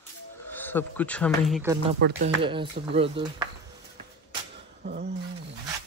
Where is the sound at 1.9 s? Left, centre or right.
Right.